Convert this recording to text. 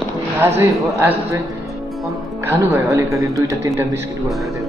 आजै हो, आज चाहिँ खानुभयो अलिकति दुईवटा तिनवटा बिस्किट घोलेर दियो।